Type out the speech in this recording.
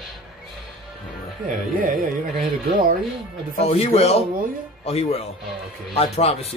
Yeah. You're not gonna hit a girl, are you? A Oh, he will. Will you? Oh, he will. Oh, okay. I promise you.